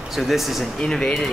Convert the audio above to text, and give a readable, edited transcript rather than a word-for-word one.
So this is an innovative